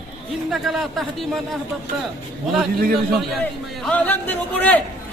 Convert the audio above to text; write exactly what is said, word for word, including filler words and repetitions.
ইন্নাকা লা তাহদি মান আহবাবতা ওয়ালাকিন্নাল্লাহা ইয়াহদি মান ইয়াশা। আলেমদের উপরে।